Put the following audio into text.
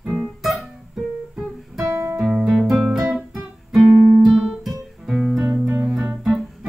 (no speech)